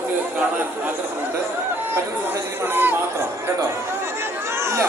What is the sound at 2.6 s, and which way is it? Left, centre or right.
Speech, right.